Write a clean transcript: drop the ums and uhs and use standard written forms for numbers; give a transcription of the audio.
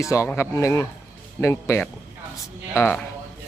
2นะครับ118